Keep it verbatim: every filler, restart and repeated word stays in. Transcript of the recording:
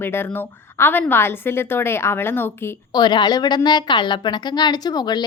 വിടർന്നു. അവൻ വാത്സല്യത്തോടെ അവളെ നോക്കി. ഒരാൾ ഇവിടുന്ന് കള്ളപ്പിണക്കം കാണിച്ച് മുകളിലേക്ക്.